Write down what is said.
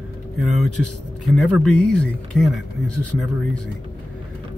You know, it just can never be easy, can it? It's just never easy.